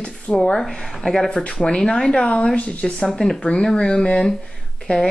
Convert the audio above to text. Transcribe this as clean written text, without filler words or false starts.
Floor. I got it for $29. It's just something to bring the room in. Okay.